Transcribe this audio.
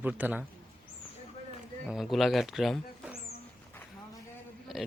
থানা, গোলাঘাট গ্রাম।